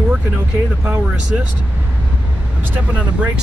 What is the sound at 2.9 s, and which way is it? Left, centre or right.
Speech, right.